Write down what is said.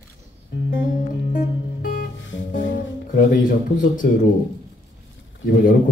그라데이션 콘서트로 이번 여름.